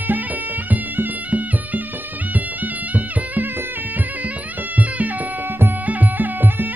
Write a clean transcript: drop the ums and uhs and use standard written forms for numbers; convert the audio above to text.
(no speech)